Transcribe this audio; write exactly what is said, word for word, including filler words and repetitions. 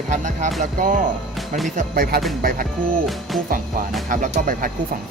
พัดนะครับ แล้วก็มันมีใบพัดเป็นใบพัดคู่คู่ฝั่งขวานะครับ แล้วก็ใบพัดคู่ฝั่ง